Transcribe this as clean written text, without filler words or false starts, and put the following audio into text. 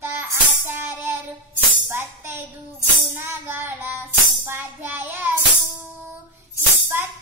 ಆಚಾರ್ಯರು, 25 ಗುಣಗಳ ಉಪಾಧ್ಯಾಯರು.